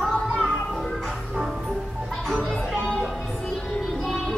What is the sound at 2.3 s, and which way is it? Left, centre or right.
Music, centre.